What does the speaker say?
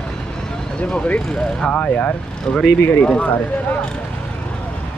अजीब गरीब। हाँ यार, गरीब ही गरीब हैं सारे।